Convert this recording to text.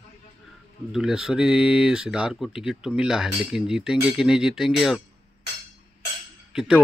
दुलेश्वरी सिदार को टिकट तो मिला है, लेकिन जीतेंगे कि नहीं जीतेंगे और कितने?